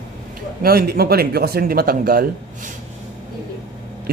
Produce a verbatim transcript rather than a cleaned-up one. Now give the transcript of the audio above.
Nga hindi magpalimpyo kasi hindi matanggal. Dili.